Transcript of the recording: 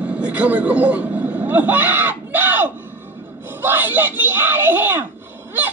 They coming, Grandma. No! Boy, let me out of here! Let